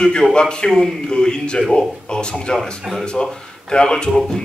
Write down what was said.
교가 키운 그 인재로 성장을 했습니다. 그래서 대학을 졸업한